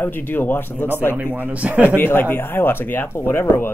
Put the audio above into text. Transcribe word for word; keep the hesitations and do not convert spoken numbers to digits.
Why would you do a watch that looks like You're not the only the, one who said like the like the iWatch, like the Apple, whatever it was?